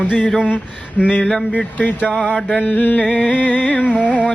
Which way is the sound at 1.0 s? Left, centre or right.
Left.